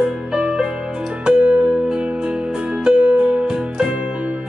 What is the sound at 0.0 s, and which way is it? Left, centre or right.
Music, centre.